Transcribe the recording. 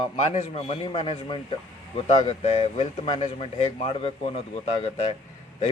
ಮನಿ management ಗೊತ್ತಾಗುತ್ತೆ, wealth management ಹೇಗೆ ಮಾಡಬೇಕು ಅನ್ನೋದು ಗೊತ್ತಾಗುತ್ತೆ.